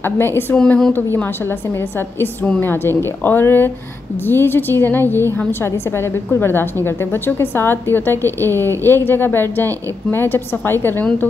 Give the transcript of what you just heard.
अब मैं इस रूम में हूँ तो ये माशाल्लाह से मेरे साथ इस रूम में आ जाएंगे। और ये जो चीज़ है ना, ये हम शादी से पहले बिल्कुल बर्दाश्त नहीं करते। बच्चों के साथ ये होता है कि एक जगह बैठ जाएं। मैं जब सफाई कर रही हूँ तो।